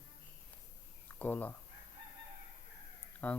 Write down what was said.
কলা।